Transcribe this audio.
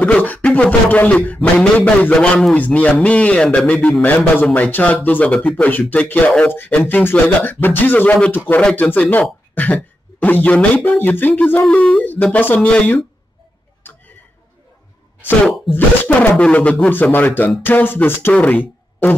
Because people thought only my neighbor is the one who is near me, and maybe members of my church, those are the people I should take care of, and things like that. But Jesus wanted to correct and say, no, your neighbor, you think is only the person near you? So this parable of the Good Samaritan tells the story of